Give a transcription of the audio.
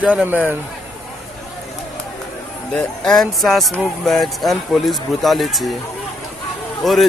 Gentlemen, the End SARS movement and police brutality.